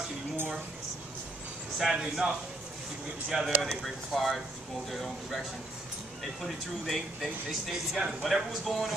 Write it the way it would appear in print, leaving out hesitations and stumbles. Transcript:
Anymore. Sadly enough, people get together, they break apart, they go their own direction. They put it through, they stayed together. Whatever was going